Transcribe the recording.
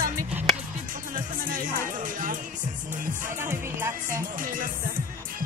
Niin, mut Tippa sanoi, että menee ihan lujaa. Aika hyvin lähtee. Niin lähtee.